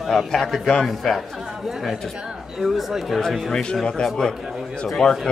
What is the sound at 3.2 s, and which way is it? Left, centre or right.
A man's voice, centre.